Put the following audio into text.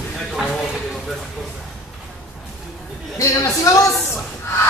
Bien, ahora sí vamos.